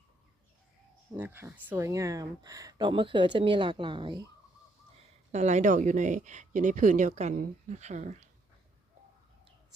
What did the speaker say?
นะคะ สวยงาม ดอกมะเขือจะมีหลากหลาย หลายๆดอกอยู่ในผืนเดียวกันนะคะ